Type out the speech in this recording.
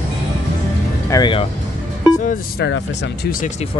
There we go. So let's just start off with some 264.